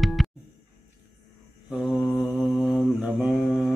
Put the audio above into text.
Om Namo.